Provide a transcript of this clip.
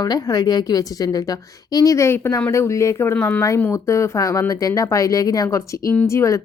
അവിടെ റെഡിയാക്കി വെച്ചിട്ടുണ്ട് കേട്ടോ. ഇനി ഇതേ ഇപ്പം നമ്മുടെ ഉള്ളിയൊക്കെ ഇവിടെ നന്നായി മൂത്ത് വന്നിട്ടുണ്ട്. അപ്പോൾ അതിലേക്ക് ഞാൻ കുറച്ച് ഇഞ്ചി.